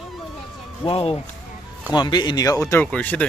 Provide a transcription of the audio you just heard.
Wow. Moikhan bi enika order kurishe toh.